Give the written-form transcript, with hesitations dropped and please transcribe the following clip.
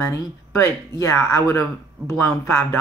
Money. But yeah, I would have blown $5.